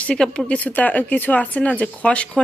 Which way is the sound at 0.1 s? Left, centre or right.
Centre.